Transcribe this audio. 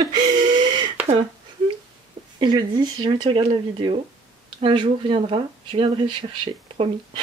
Voilà. Elodie, si jamais tu regardes la vidéo, un jour viendra, je viendrai le chercher, promis.